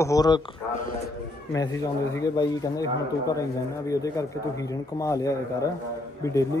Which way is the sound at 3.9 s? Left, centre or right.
Centre.